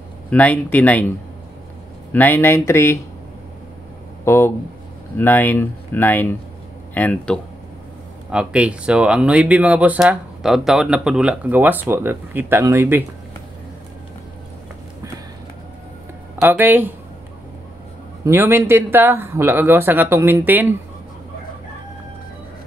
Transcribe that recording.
99, 993 og 99 and 2. Okay, so ang 9 mga boss ha, taod-taod na pod wala kagawas, wa kita ang 9. Okay. New maintain ta, wala kagawas ang atong maintain.